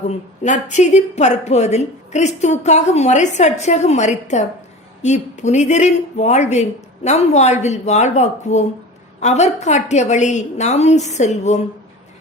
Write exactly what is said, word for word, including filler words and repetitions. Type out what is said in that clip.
நற்செய்தி பரப்புவதில் கிறிஸ்துவுக்காக மறைசாட்சியாக மரித்த இப்புனிதரின் வாழ்வை நம் வாழ்வில் வாழ்வாக்குவோம். அவர் காட்டிய வழியில் நாமும் செல்வோம்.